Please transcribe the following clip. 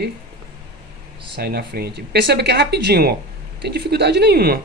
Sai na frente. Perceba que é rapidinho, ó. Não tem dificuldade nenhuma.